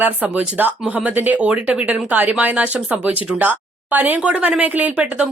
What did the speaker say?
സംഭവിച്ചത്. മുഹമ്മദിന്റെ ഓടിട്ട വീടിനും കാര്യമായ നാശം സംഭവിച്ചിട്ടുണ്ട്. പനയങ്കോട് വനമേഖലയിൽപ്പെട്ടതും